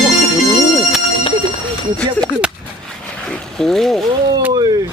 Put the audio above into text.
โอ้ เทียบ โอ้ โอ้ย